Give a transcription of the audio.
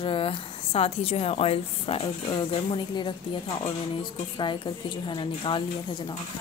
साथ ही जो है ऑयल फ्राई गर्म होने के लिए रख दिया था और मैंने इसको फ्राई करके जो है ना निकाल लिया था जनाब।